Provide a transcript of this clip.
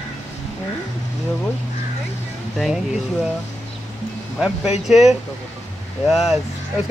Thank you. Ma'am पीछे। Yes.